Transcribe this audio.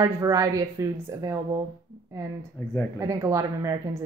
Large variety of foods available, and I think a lot of Americans